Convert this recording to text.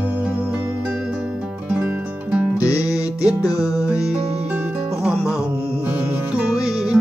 Để tiết đời hoa mộng tuổi.